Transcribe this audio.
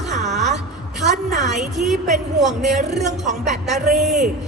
ค่ะท่านไหนที่เป็นห่วงในเรื่องของแบตเตอรี่